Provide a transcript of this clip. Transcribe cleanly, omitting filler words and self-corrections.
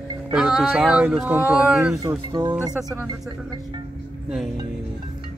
Pero tú sabes, los compromisos, todo. Te está sonando el celular.